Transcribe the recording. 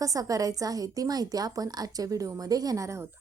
कसा करायचा आहे ती माहिती आपण आजच्या व्हिडिओमध्ये घेणार आहोत.